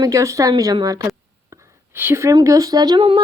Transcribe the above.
Göstermeyeceğim arkadaşlar. Şifremi göstereceğim ama.